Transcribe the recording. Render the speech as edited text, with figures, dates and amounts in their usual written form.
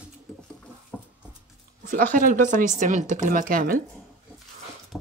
وفي الأخير البنات راني استعملت داك الماء كامل.